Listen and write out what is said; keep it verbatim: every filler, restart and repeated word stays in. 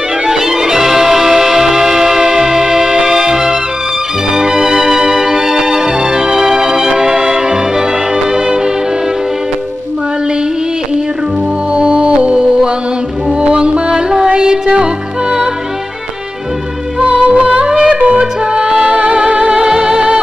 มะลิ รวงพวงมาลัยเจ้าค่ะ เอาไว้บูชา